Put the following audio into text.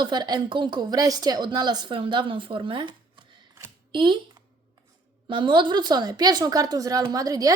Christopher Nkunku wreszcie odnalazł swoją dawną formę. I mamy odwrócone. Pierwszą kartą z Realu Madryt jest.